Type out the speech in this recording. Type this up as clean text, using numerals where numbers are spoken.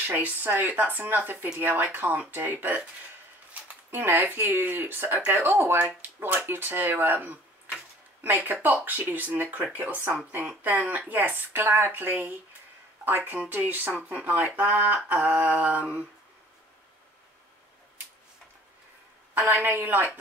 So that's another video I can't do, but you know, if you sort of go, oh, I'd like you to make a box using the Cricut or something, then yes, gladly I can do something like that. And I know you like